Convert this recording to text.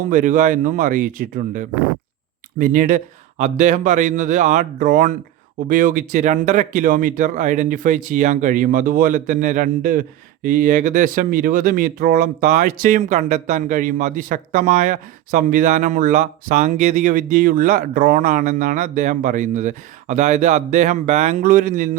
വരിക എന്നും അറിയിച്ചിട്ടുണ്ട്. പിന്നീട് അദ്ദേഹം പറയുന്നത് ആ ഡ്രോൺ ഉപയോഗിച്ച് 2.5 കിലോമീറ്റർ ഐഡൻറ്റിഫൈ ചെയ്യാൻ കഴിയും. അതുപോലെ തന്നെ ഈ ഏകദേശം 20 മീറ്ററോളം താഴ്ചയും കണ്ടെത്താൻ കഴിയും. അതിശക്തമായ സംവിധാനമുള്ള സാങ്കേതിക വിദ്യയുള്ള ഡ്രോണാണെന്നാണ് അദ്ദേഹം പറയുന്നത്. അതായത് അദ്ദേഹം ബാംഗ്ലൂരിൽ നിന്ന്.